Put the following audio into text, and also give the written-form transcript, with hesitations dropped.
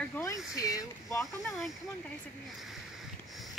We're going to walk on the line. Come on, guys, over here.